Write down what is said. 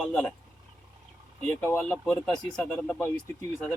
वाल झाला. एका वालला पर ताशी साधारणतः 22 ते 23 हजार.